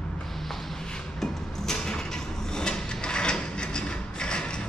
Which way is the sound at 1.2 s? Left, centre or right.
Centre.